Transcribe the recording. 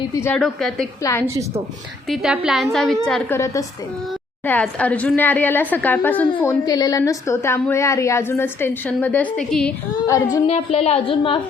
तिच्या डोक्यात एक प्लॅन शिजतो. ती त्या प्लॅनचा विचार करत असते. त्यात अर्जुनने आर्याला सकाळपासून फोन केलेला नसतो, त्यामुळे आर्या अजूनच टेन्शनमध्ये असते की अर्जुनने आपल्याला अजून माफ.